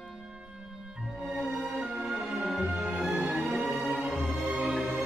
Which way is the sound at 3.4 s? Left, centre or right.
Centre.